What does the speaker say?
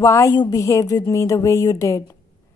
Why you behaved with me the way you did.